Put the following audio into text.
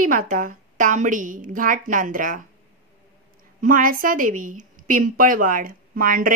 Mata Tambdi Ghatnandra, म्हाळसादेवी पिंपळवाड Mandhare.